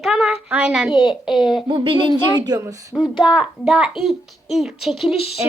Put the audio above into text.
Ama Aynen. Bu birinci videomuz. Bu da daha ilk çekiliş.